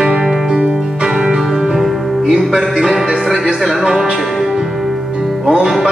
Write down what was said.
Impertinentes reyes de la noche.